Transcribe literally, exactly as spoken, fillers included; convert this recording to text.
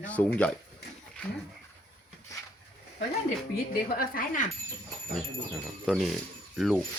สูงใหญ่ เขาท่านเด็กปิดเดี๋ยวเขาเอาสายน้ำ นี่นะครับตัวนี้ลูก